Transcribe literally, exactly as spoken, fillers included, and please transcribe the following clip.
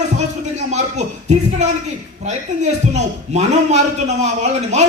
సాంస్కృతికంగా మార్పు తీసుకురావడానికి ప్రయత్నం చేస్తున్నాం. మనం మారుతున్నామా? వాళ్ళని మారు.